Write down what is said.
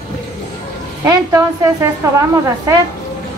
Entonces esto vamos a hacer.